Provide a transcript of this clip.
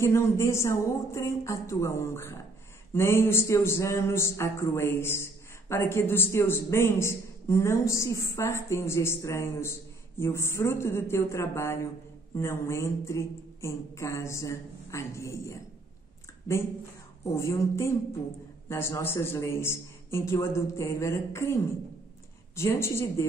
Que não des a outrem a tua honra, nem os teus anos a cruéis, para que dos teus bens não se fartem os estranhos, e o fruto do teu trabalho não entre em casa alheia. Bem, houve um tempo nas nossas leis em que o adultério era crime. Diante de Deus,